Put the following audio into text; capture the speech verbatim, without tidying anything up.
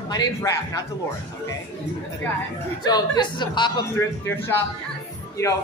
My name's Raph, not Dolores, okay? This guy. So this is a pop-up thrift, thrift shop. You know,